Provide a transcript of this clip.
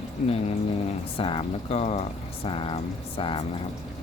113 แล้วก็ 33 นะครับ